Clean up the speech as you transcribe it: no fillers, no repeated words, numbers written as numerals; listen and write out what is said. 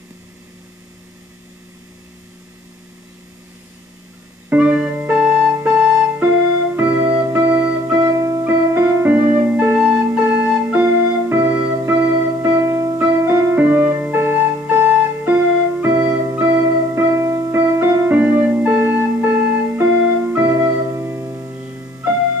(no speech)